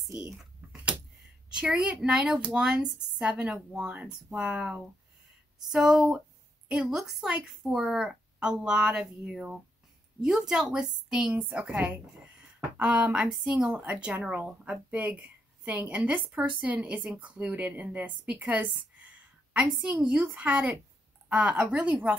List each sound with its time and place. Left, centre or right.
0.1 s speech: centre
1.5 s a woman's voice: centre
12.4 s a sound: right
13.5 s a woman's voice: right